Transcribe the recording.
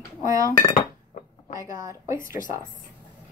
Oil. I got oyster sauce.